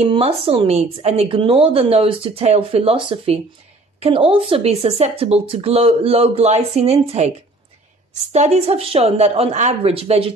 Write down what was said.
Muscle meats and ignore the nose-to-tail philosophy can also be susceptible to low glycine intake. Studies have shown that on average,